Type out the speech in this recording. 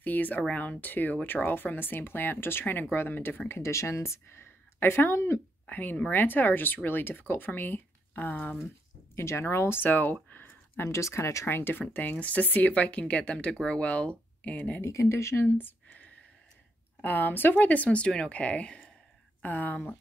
These around too, which are all from the same plant. I'm just trying to grow them in different conditions. I found, I mean, Maranta are just really difficult for me in general. So I'm just kind of trying different things to see if I can get them to grow well in any conditions. So far this one's doing okay.